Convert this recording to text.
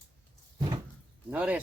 Naresh.